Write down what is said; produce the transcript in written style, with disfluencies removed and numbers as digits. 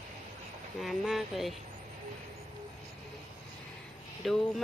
งามมากเลย ดู